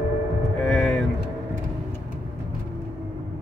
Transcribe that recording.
And.